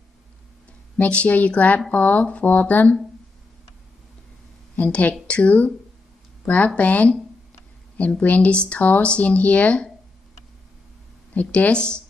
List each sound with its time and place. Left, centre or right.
0.9 s speech: left
4.7 s speech: left
11.3 s speech: left